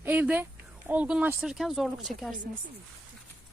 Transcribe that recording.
Evde olgunlaştırırken zorluk çekersiniz.